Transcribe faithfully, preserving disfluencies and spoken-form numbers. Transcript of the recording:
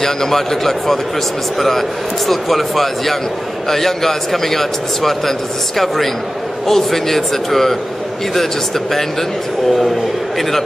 Young. I might look like Father Christmas, but I still qualify as young. Uh, young guys coming out to the Swartland and discovering old vineyards that were either just abandoned or ended up.